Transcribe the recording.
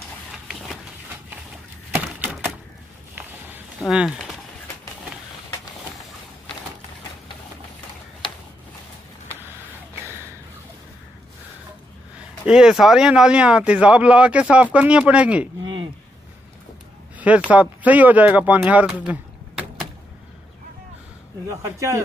ये सारी नालियाँ तेजाब ला के साफ करनी पड़ेंगी, फिर साफ सही हो जाएगा पानी। हर खर्चा।